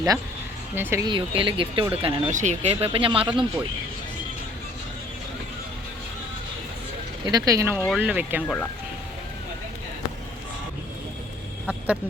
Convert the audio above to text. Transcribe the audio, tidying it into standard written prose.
ഞാൻ ശരിക്കും UKയിൽ ഗിഫ്റ്റ് കൊടുക്കാനാണ്, പക്ഷേ UK പോയപ്പോൾ ഞാൻ മറന്നും പോയി. ഇതൊക്കെ ഇങ്ങനെ വോളിൽ വെക്കാൻ കൊള്ളാം. അത്തറിന്റെ.